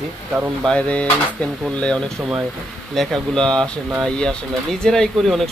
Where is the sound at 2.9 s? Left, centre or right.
Centre.